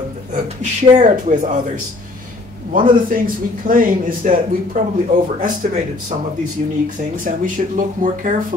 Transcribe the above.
shared with others. One of the things we claim is that we probably overestimated some of these unique things, and we should look more carefully.